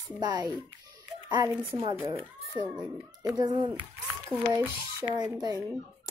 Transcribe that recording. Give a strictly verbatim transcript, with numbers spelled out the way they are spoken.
by adding some other filling. It doesn't squish or anything.